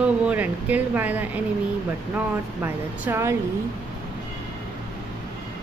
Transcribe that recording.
Over and killed by the enemy, but not by the Charlie.